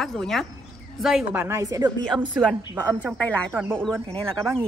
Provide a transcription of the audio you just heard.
Rồi nhá. Dây của bản này sẽ được đi âm sườn và âm trong tay lái toàn bộ luôn, thế nên là các bác nhìn.